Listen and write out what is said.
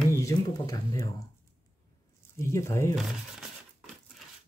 이 정도밖에 안 돼요. 이게 다예요.